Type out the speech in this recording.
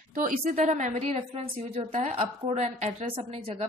तो इसी तरह memory reference use होता है, अपकोड एंड एड्रेस अपनी जगह।